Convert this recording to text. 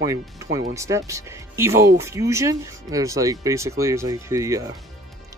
21 steps. Evo Fusion. There's like, basically, it's like the